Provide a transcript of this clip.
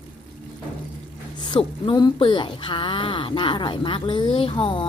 สุกนุ่มเปื่อยค่ะ น่าอร่อยมากเลยหอ